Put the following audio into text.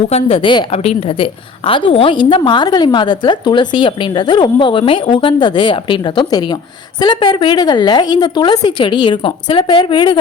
உகந்தது அப்படின்றது. அதுவும் இந்த மார்கழி மாதத்தில் துளசி அப்படின்றது ரொம்பவுமே உகந்தது அப்படின்றதும் தெரியும். சில பேர் வீடுகளில் இந்த துளசி செடி இருக்கும். சில பேர் வீடுகளில்.